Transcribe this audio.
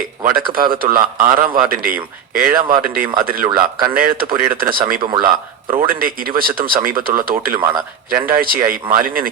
വടക്ക് ഭാഗത്തുള്ള 6-ാം വാർഡിന്റെയും 7-ാം വാർഡിന്റെയും അതിരിലുള്ള കണ്ണേഴത്ത് പുരയിടത്തിന് സമീപമുള്ള റോഡിന്റെ ഇരുവശത്തും സമീപത്തുള്ള തോട്ടിലുമാണ് രണ്ടാഴ്ചയായി മാലിന്യ.